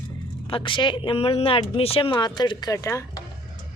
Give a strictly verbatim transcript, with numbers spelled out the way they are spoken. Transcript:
പക്ഷേ നമ്മളിന്ന് അഡ്മിഷൻ മാത്രം എടുക്കട്ടാ.